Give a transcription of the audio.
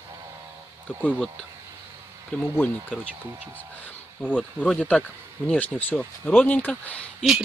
Такой вот прямоугольник, короче, получился. Вот, вроде так внешне все ровненько. И